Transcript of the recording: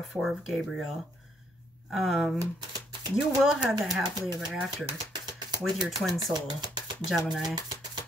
Four of Gabriel. You will have that happily ever after with your twin soul, Gemini.